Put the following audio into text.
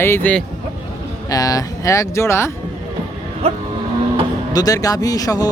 এই যে এক জোড়া দুধের গাভী সহ।